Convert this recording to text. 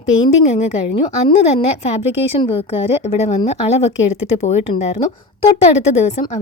Painting അങ്ങ് കഴിഞ്ഞു. അന്ന് തന്നെ ഫാബ്രിക്കേഷൻ വർക്കുകാർ ഇവിടെ വന്ന് അളവൊക്കെ എടുത്തിട്ട് പോയിട്ടുണ്ടായിരുന്നു. തൊട്ടടുത്ത ദിവസം.